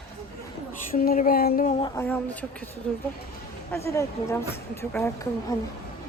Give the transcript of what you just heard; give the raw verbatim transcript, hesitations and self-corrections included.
Şunları beğendim ama ayağımda çok kötü durdu. Acele etmeyeceğim. Sıkıntı yok. Ayakkabım hani.